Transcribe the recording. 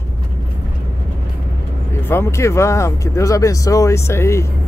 E vamos que vamos, que Deus abençoe isso aí.